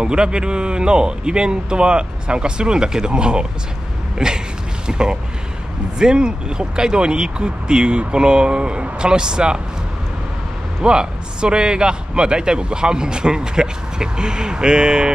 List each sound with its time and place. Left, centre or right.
0.0 s a man's voice: right
4.2 s a sound: centre
4.8 s a man's voice: right
10.8 s a man's voice: right